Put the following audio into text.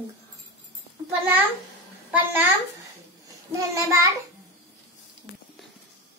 प्रणाम प्रणाम, धन्यवाद।